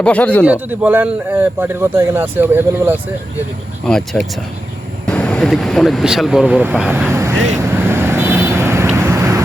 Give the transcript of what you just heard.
বসার জন্য। যদি বলেন পার্টির কথা, এখানে আছে, অ্যাভেলেবল আছে, দিয়ে দিবে। আচ্ছা আচ্ছা, এদিকে অনেক বিশাল বড় বড় পাহাড়।